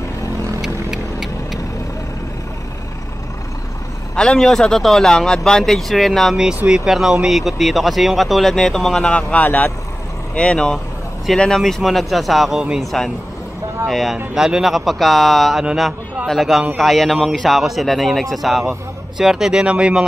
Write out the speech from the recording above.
Alam nyo, sa totoo lang, advantage rin na may sweeper na umiikot dito kasi yung katulad na itong mga nakakalat, eh no, sila na mismo nagsasako minsan. Ayan, lalo na kapag ano na, talagang kaya namang isako, sila na yung nagsasako. Swerte din na may mga